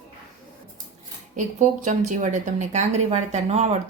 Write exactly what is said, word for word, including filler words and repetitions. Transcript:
એક ફોક ચમચી વડે તમને કાંગરી વાળતા ન આવડતું.